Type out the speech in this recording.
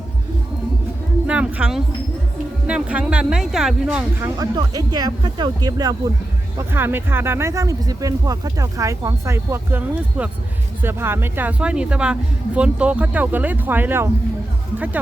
น้ำขัง น้ำขังด้านในจ้าพี่น้องขังเอาเจาะเอ๊ะแจบเข้าเจ้าเก็บแล้วพุ่นพ่อค้าแม่ค้าด้านในทางนี้สิเป็นพวกเขาเจ้าขายของใส่พวกเครื่องมือพวกเสื้อผ้าแม่จ้าซอยนี้แต่ว่าฝนตกเขาเจ้าก็เลยถอยแล้ว เขาเจ้า